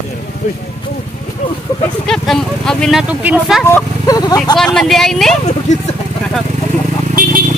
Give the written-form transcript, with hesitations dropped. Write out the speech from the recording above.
Iskat ang abi na to kinsa. Di kuan man di ay ni.